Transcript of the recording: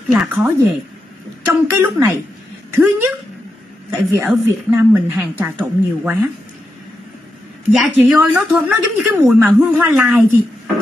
Là khó về trong cái lúc này. Thứ nhất, tại vì ở Việt Nam mình hàng trà trộn nhiều quá. Dạ chị ơi, nó thơm, nó giống như cái mùi mà hương hoa lài chị.